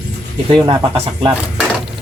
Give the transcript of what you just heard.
Ito yung napakasaklap.